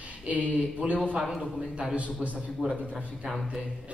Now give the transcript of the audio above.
E volevo fare un documentario su questa figura di trafficante.